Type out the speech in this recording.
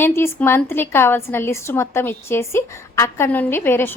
నేను మంత్లీ కావాల్సిన లిస్ట్ మొత్తం ఇచ్చేసి అక్కడ నుండి వేరే.